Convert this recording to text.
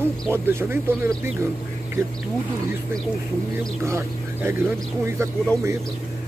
Não pode deixar nem torneira pingando, porque tudo isso tem consumo e o gasto é grande, com isso a conta aumenta.